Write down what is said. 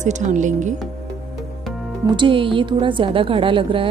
से छान लेंगे। मुझे ये थोड़ा ज़्यादा गाढ़ा लग रहा है।